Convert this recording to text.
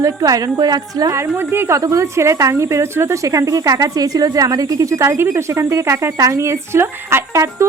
একটু আয়রন করে রাখছিলাম। তার মধ্যে কতগুলো ছেলে তাল নিয়ে পেরোচ্ছিল, তো সেখান থেকে কাকা চেয়েছিল যে আমাদেরকে কিছু তাল দিবি, তো সেখান থেকে কাকা তাল নিয়ে এসেছিল। আর এত